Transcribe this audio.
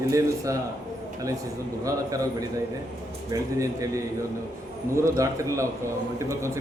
ಜಿಲ್ಲೆಯಲ್ಲೂ ಸಹ ಅಲಯನ್ಸ್ ಬೃಹದಾಕಾರವಾಗಿ ಬೆಳೀತಾ ಇದೆ, ಬೆಳೆದಿದೆ ಅಂತೇಳಿ. ಇದೊಂದು 100 ದಾಟ್ತಿರಲಿಲ್ಲ ಮಲ್ಟಿಪಲ್ ಕೌನ್ಸಿಲ್.